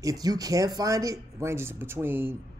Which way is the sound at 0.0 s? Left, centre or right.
Centre.